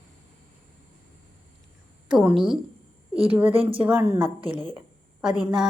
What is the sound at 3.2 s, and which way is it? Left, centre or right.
Speech, centre.